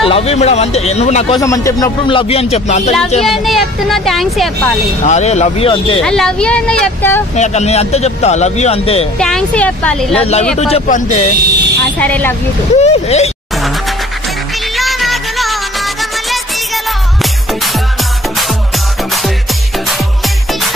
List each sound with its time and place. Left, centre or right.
0.0 s a man's voice: left
1.4 s a man's voice: centre
3.3 s speech: centre
5.0 s a man's voice: left
6.0 s speech: centre
7.3 s a man's voice: left
9.2 s speech: centre
10.1 s a man's voice: left
10.4 s speech: centre
10.7 s a man's voice: left
12.0 s speech: centre
12.7 s a man's voice: left
14.8 s music: centre